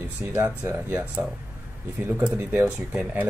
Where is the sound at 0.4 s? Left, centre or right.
Right.